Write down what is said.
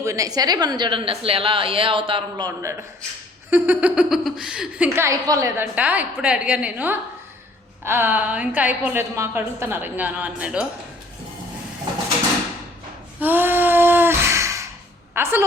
పోయినాయి. సరే మనం చూడండి అసలు ఎలా ఏ అవతారంలో ఉన్నాడు. ఇంకా అయిపోలేదంట, ఇప్పుడే అడిగా నేను. ఇంకా అయిపోలేదు మాకు అడుగుతున్నారు ఇంగాను అన్నాడు. అసలు.